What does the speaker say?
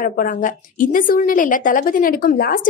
போறாங்க. இந்த சூழ்நிலையில தளபதி நடிக்கும் லாஸ்ட்.